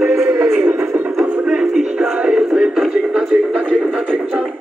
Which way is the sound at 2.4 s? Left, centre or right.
Centre.